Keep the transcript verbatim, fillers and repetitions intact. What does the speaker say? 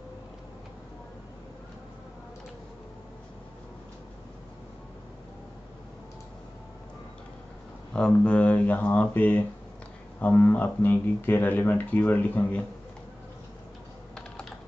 अब यहाँ पे हम अपनी गिग के रेलेवेंट कीवर्ड लिखेंगे।